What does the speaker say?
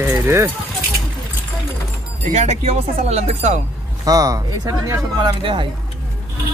রে। এই গাড়িটা কি অবস্থা চালালাম দেখছাও? হ্যাঁ। এই সাইডে নিয়ে আসো, তোমার আমি দেখাই।